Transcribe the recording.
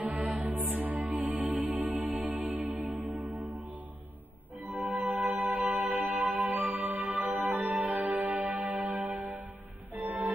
Herzlich.